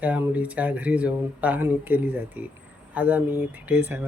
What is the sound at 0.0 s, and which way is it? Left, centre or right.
Speech, centre.